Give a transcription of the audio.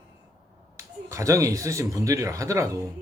가정에 있으신 분들이라 하더라도.